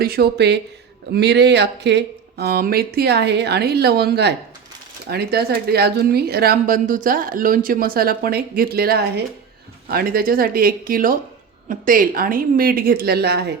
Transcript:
बडीशोप आहे, मिरे अख्खे, मेथी आहे आणि लवंग आहे. आणि त्यासाठी अजून मी रामबंधूचा लोणचे मसाला पण एक घेतलेला आहे आणि त्याच्यासाठी 1 किलो तेल आणि मीठ घेतलेलं आहे.